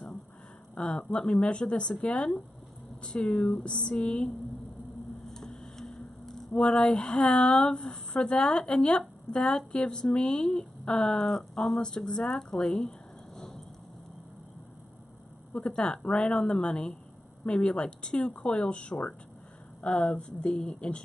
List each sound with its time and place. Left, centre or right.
0.7 s speech: left
5.3 s tick-tock: centre
6.5 s speech: left
15.5 s speech: left